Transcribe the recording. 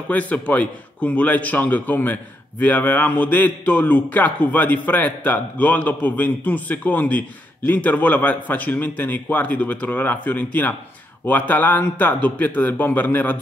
Questo e poi Kumbulla e Chong, come vi avevamo detto. Lukaku va di fretta, gol dopo 21 secondi. L'Inter vola facilmente nei quarti dove troverà Fiorentina o Atalanta, doppietta del bomber nerazzurro.